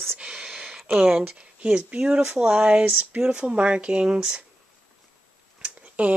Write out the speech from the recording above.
And he has beautiful eyes, beautiful markings.